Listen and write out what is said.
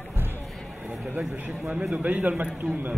La casaque de Cheikh Mohamed Obaïd Al Maktoum.